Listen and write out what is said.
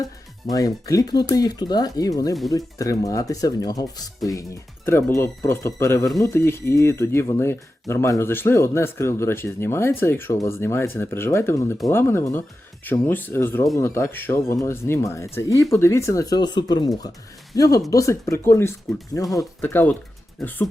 Маємо клікнути їх туди, і вони будуть триматися в нього в спині. Треба було просто перевернути їх, і тоді вони нормально зайшли. Одне з крил, до речі, знімається. Якщо у вас знімається, не переживайте, воно не поламане, воно чомусь зроблено так, що воно знімається. І подивіться на цього супермуха. В нього досить прикольний скульпт. В нього така от.